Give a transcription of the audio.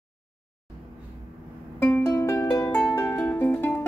(no speech)